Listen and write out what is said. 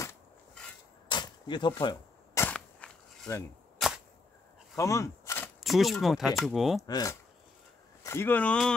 이게 덮어요, 사장님. 그러면 주고 싶으면 다 주고. 네. 이거는.